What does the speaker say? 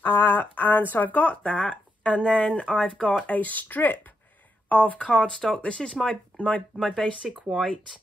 And so I've got that. And then I've got a strip of cardstock. This is my basic white.